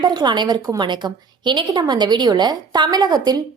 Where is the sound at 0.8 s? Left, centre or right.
Right.